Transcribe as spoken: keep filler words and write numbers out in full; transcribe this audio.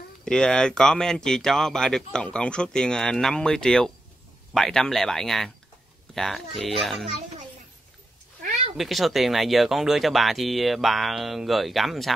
Thì có mấy anh chị cho bà được tổng cộng số tiền năm mươi triệu bảy trăm lẻ bảy ngàn. Dạ thì biết cái số tiền này giờ con đưa cho bà thì bà gửi gắm làm sao?